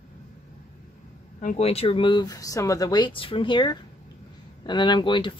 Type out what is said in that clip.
I'm going to remove some of the weights from here, and then I'm going to